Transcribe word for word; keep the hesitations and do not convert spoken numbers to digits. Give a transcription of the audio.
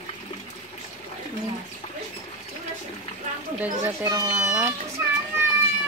Ini ada juga terong lalap.